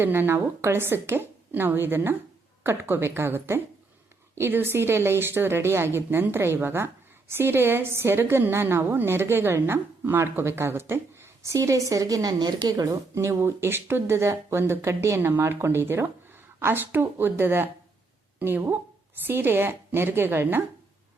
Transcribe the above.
ಇದನ್ನು ನಾವು ಕಳಸಕ್ಕೆ ನಾವು ಇದನ್ನು ಕಟ್ಕೋಬೇಕಾಗುತ್ತೆ. ಇದು ಸೀರೆ ಎಲ್ಲ ಇಷ್ಟು ರೆಡಿ ಆಗಿದ ನಂತರ ಇವಾಗ ಸೀರೆಯ ಸೆರಗನ್ನು ನಾವು ನೆರಿಗೆಗಳನ್ನ ಮಾಡ್ಕೋಬೇಕಾಗುತ್ತೆ. ಸೀರೆ ಸೆರಗಿನ ನೆರಿಗೆಗಳು ನೀವು ಎಷ್ಟುದ್ದದ ಒಂದು ಕಡ್ಡಿಯನ್ನು ಮಾಡ್ಕೊಂಡಿದ್ದೀರೋ ಅಷ್ಟು ಉದ್ದದ ನೀವು ಸೀರೆಯ ನೆರಿಗೆಗಳನ್ನ.